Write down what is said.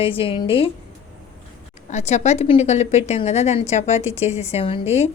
Try చేయండి. ఆ చపాతీ పిండి కలిపి పెట్టాం కదా, దాన్ని చపాతీ చేసేసామండి.